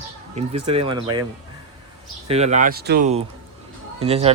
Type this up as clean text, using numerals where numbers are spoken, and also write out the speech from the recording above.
వినిపిస్తుంది మన భయం. సో ఇక లాస్ట్ ఏం చేశాడు.